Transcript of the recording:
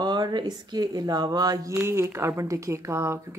और इसके अलावा ये एक अर्बन डिके का, क्योंकि।